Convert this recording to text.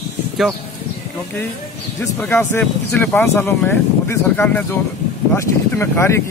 क्यों? क्योंकि जिस प्रकार से पिछले 5 सालों में मोदी सरकार ने जो राष्ट्रीय हित में कार्य किया।